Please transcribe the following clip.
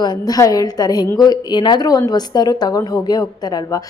ಅಂತ ಹೇಳ್ತಾರೆ. ಹೆಂಗೋ ಏನಾದರೂ ಒಂದು ವಸ್ತಾರು ತಗೊಂಡು ಹೋಗೇ ಹೋಗ್ತಾರಲ್ವ.